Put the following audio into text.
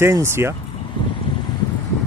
Esencia.